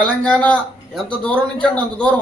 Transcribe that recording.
తెలంగాణ ఎంత దూరం నుంచి అంటే అంత దూరం.